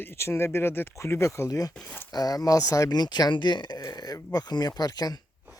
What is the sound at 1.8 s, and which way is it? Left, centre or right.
Speech, left.